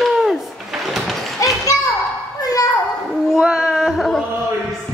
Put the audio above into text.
This? Whoa.